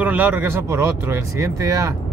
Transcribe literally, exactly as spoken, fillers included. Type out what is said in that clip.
Por un lado, regresa por otro. El siguiente día.